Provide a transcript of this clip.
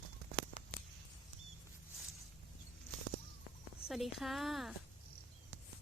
สวัสดีค่ะ